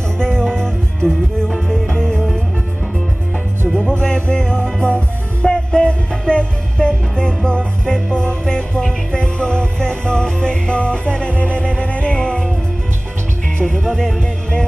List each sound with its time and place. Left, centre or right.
0.2 s music: centre
4.0 s music: left
5.4 s music: centre
13.7 s music: centre